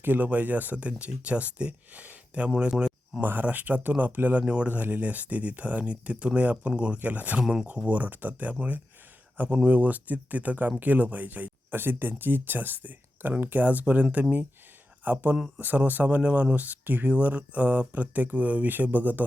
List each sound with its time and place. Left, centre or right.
0.0 s speech: right
3.2 s speech: right